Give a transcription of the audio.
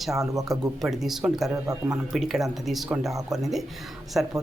చాలు. ఒక గుప్పెడు తీసుకోండి కరివేపాకు, మనం పిడికెడంత తీసుకోండి ఆకు అనేది సరిపోతుంది.